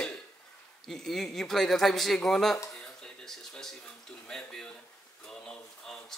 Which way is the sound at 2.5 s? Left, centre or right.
Centre.